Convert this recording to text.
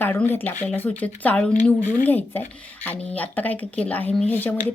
काढून घेतलं. आपल्याला स्वच्छ चाळून निवडून घ्यायचं आहे. आणि आत्ता काय काय केलं आहे मी ह्याच्यामध्ये.